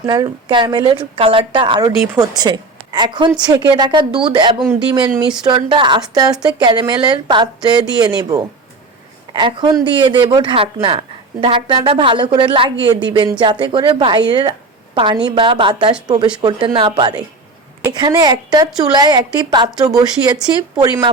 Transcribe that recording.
আপনার ক্যারামেলের কালারটা আরও ডিপ হচ্ছে। এখন ছেঁকে রাখা দুধ এবং ডিমের মিশ্রণটা আস্তে আস্তে ক্যারামেলের পাত্রে দিয়ে নেব। এখন দিয়ে দেব ঢাকনা। ঢাকনাটা ভালো করে লাগিয়ে দিবেন যাতে করে বাইরের পানি বা বাতাস প্রবেশ করতে না পারে। এখানে একটা চুলায় একটি পাত্র বসিয়েছি, পরিমাপ।